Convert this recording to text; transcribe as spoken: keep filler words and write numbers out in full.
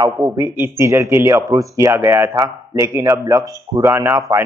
को भी इस सीरियल के लिए अप्रोच किया गया था, लेकिन अब लक्ष्य खुराना।